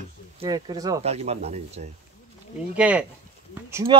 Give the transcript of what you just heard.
예, 그래서 딸기 맛 나네 진짜. 이게 중요한.